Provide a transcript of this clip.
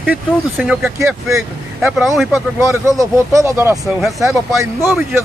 E tudo, Senhor, que aqui é feito, é para honra e para a tua glória, todo louvor, toda adoração. Receba, Pai, em nome de Jesus.